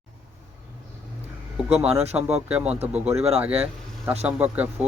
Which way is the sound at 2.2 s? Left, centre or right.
Right.